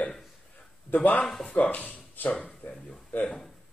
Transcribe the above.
The one, of course, sorry to tell you.